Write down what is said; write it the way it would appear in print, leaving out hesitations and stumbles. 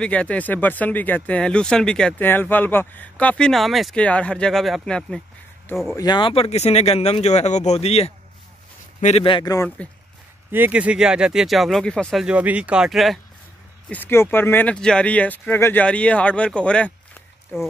भी कहते हैं इसे, बरसन भी कहते हैं, लूसन भी कहते हैं, अल्फा अल्फा, काफ़ी नाम है इसके यार, हर जगह पे अपने अपने। तो यहाँ पर किसी ने गंदम जो है वो बो दी है मेरे बैकग्राउंड पे। ये किसी की आ जाती है चावलों की फसल जो अभी काट रहा है, इसके ऊपर मेहनत जारी है, स्ट्रगल जारी है, हार्डवर्क हो रहा है। तो।